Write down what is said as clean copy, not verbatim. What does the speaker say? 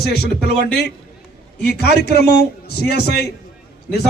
Association పిలవండి. ఈ కార్యక్రమం సిఎస్ఐ.